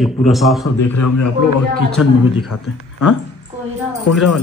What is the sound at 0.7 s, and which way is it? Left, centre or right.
Speech, left.